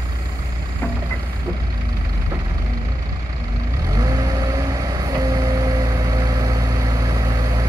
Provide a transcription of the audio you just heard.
(no speech)